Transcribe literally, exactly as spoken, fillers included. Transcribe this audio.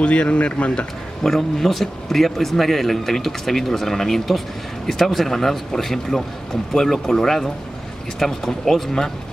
Pudieran hermandar? Bueno, no sé, es un área del ayuntamiento que está viendo los hermanamientos. Estamos hermanados, por ejemplo, con Pueblo Colorado, estamos con Osma.